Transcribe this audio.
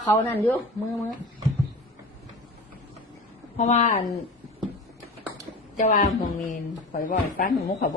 เขานั่นอยู่มือ เพราะว่าอัน จะว่าหมองนี้ข่อยบอกให้ฟังหมู่ข่อย